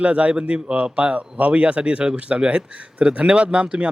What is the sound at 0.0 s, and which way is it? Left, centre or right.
Speech, right.